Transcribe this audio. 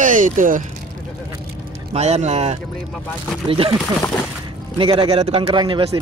Itu. Lumayan lah. Jam 5 pagi. Ini gara-gara tukang kerang nih pasti.